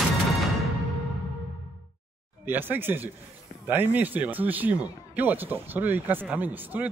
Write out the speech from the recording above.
で、安崎選手、代名詞といえばツーシーム。今日はちょっとそれを生かすためにストレー